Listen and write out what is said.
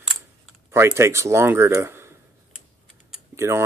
Probably takes longer to get on.